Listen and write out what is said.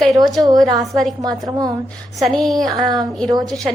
ఈరోజు రాశి వారికి మాత్రము ఈరోజు శని.